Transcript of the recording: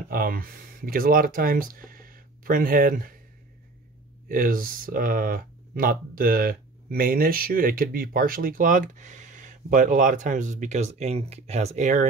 Because a lot of times printhead is not the main issue. It could be partially clogged, but a lot of times it's because ink has air.